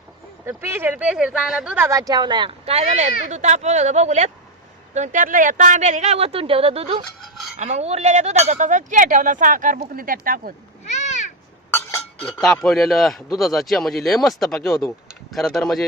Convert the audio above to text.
तर special special चांगला दुधाचा ठेवलाय. काय झालंय, दूध तापवलं होतं बघूल्यात, तर त्यातलं या तांब्याने काय वतून ठेवलं दूध आणि मग उरलेल्या दुधाचा तसाच चहा ठेवला साखर बुकनी त्यात टाकून. तापवलेलं दुधाचा चहा म्हणजे लय मस्त पाकी होतो खरं तर म्हणजे.